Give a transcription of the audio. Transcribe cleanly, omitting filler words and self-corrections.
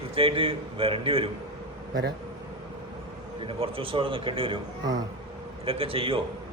കൃത്യമായിട്ട് വരേണ്ടി വരും. വരാം. പിന്നെ കുറച്ച് ദിവസം അവിടെ നിൽക്കേണ്ടി വരും. ആ. ഇതൊക്കെ ചെയ്യോ?